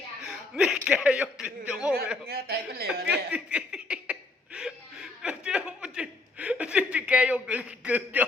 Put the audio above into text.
นี่แกยกครึ่งชั่วโมงแล้ว เหงื่อแตกไปแล้วเนี่ย ที่แกยกครึ่งชั่ว